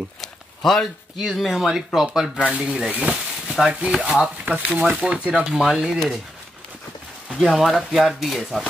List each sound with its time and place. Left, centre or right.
0.2 s speech: centre
7.3 s speech: centre